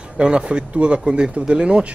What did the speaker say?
È una frittura con dentro delle noci.